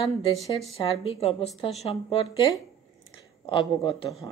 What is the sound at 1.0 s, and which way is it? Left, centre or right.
Speech, left.